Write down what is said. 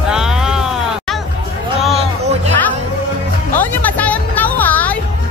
Hả? Ủa nhưng mà sao em nấu rồi?